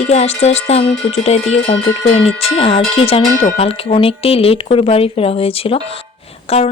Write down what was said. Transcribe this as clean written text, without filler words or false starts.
এদিকে আস্তে আস্তে আমি পুজোটা এদিকে কমপ্লিট করে নিচ্ছি। আর কি জানেন তো, কালকে অনেকটাই লেট করে বাড়ি ফেরা হয়েছিল, কারণ।